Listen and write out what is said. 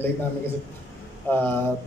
Namin kasi.